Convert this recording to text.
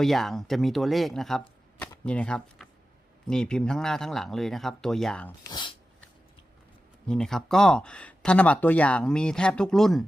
ตัวอย่างจะมีตัวเลขนะครับ นี่นะครับ นี่พิมพ์ทั้งหน้าทั้งหลังเลยนะครับ ตัวอย่าง นี่นะครับ ก็ธนบัตรตัวอย่างมีแทบทุกรุ่น